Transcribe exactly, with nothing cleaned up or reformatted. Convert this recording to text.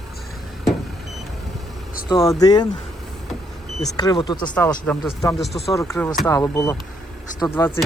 сто один. І криво тут стало, що там, де, там де сто сорок криво стало, було сто двадцять.